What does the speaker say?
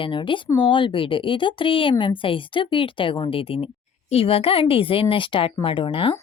ನೋಡಿ, small bead ಇದು 3 mm ಸೈಜ್ದು bead ತಗೊಂಡಿದ್ದೀನಿ. ಇವಾಗ ಡಿಸೈನ್ನ ಸ್ಟಾರ್ಟ್ ಮಾಡೋಣ.